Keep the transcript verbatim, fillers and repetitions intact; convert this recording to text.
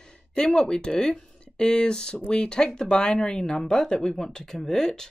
Then what we do is we take the binary number that we want to convert.